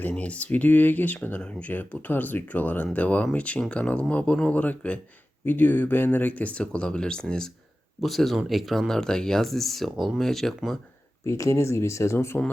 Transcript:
Geldiniz. Videoya geçmeden önce bu tarz videoların devamı için kanalıma abone olarak ve videoyu beğenerek destek olabilirsiniz. Bu sezon ekranlarda yaz dizisi olmayacak mı? Bildiğiniz gibi sezon sonuna